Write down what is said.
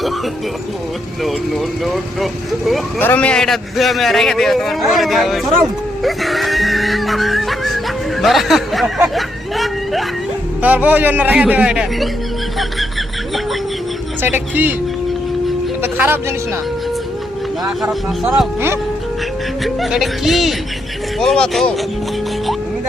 No, no, no, no. ধরো মেয়ে, এটা দুয়ে মেয়ে রেখে দিও, তোমার বউরে দিও। সরাও। ধরো, তোমার বউ জন্য রেখে দিও এটা। আচ্ছা, এটা কি? এটা খারাপ জিনিস না? না, খারাপ না, সরাও। হুম? তো এটা কি বলবা তো? তুমি।